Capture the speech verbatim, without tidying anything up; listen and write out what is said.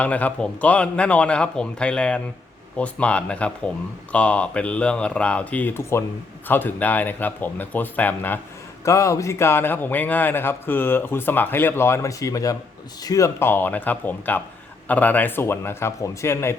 นะครับผมก็แน่นอนนะครับผม Thailand Postmart นะครับผมก็เป็นเรื่องราวที่ทุกคนเข้าถึงได้นะครับผมในโค้ชแซมนะ ก็วิธีการนะครับผมง่ายๆนะครับ คือคุณสมัครให้เรียบร้อยบัญชีมันจะเชื่อมต่อนะครับผมกับหลายๆส่วนนะครับผมเช่นใน